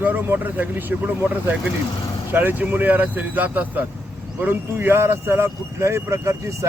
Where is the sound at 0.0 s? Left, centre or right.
Right.